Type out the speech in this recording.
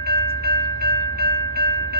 (no speech)